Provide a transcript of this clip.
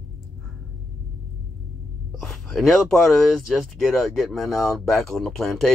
And the other part of it is just to get men out back on the plantation.